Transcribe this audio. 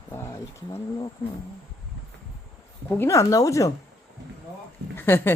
와, 이렇게 많이 올라왔구나. 고기는 안 나오죠?